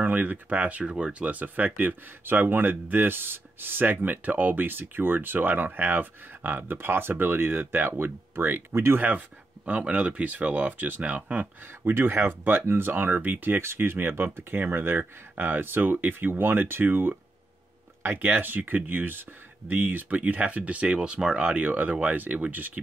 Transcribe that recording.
To the capacitor to where it's less effective. So I wanted this segment to all be secured so I don't have the possibility that that would break. We do have, well, another piece fell off just now. Huh. We do have buttons on our VTX. Excuse me, I bumped the camera there. So if you wanted to, I guess you could use these, but you'd have to disable smart audio. Otherwise, it would just keep